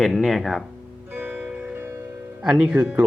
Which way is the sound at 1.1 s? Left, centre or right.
Right.